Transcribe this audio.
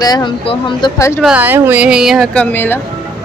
हमको, हम तो फर्स्ट बार आए हुए हैं यहाँ का मेला।